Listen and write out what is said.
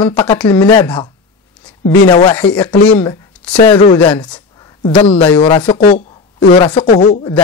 منطقة المنابهة بنواحي إقليم تارودانت، ظل يرافقه.